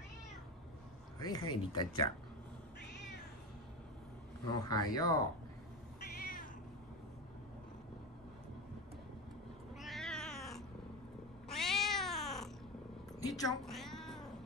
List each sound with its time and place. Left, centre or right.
1.2 s speech: centre
4.5 s speech: centre
5.9 s cat: left
9.8 s cat: centre